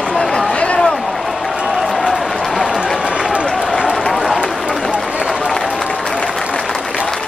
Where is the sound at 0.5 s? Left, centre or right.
Left.